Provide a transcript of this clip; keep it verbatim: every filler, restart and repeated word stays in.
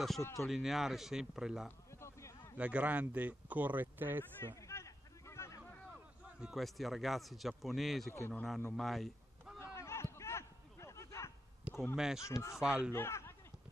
Da sottolineare sempre la, la grande correttezza di questi ragazzi giapponesi che non hanno mai commesso un fallo.